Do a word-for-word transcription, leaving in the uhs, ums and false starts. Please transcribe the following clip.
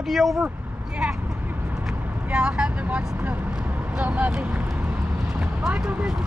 Over? Yeah. Yeah, I'll have them watch the little Mubby. Michael, this is